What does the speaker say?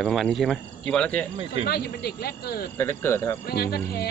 ประมาณนี้ใช่ไหม กี่วันแล้วเจ๊ ไม่ถึง ส่วนมากจะเป็นเด็กแรกเกิด แต่เกิดครับ ไม่งั้นก็แท้